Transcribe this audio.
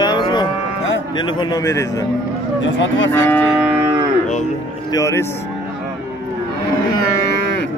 Qo'yamizmi? Ha? Telefon nomeringizni. Yo, sotib olsakchi. Bo'ldi. Ixtiyoringiz.